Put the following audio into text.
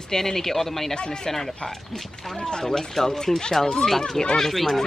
Stand in and get all the money that's in the center of the pot. So let's go. Team Shellz about to get all this money.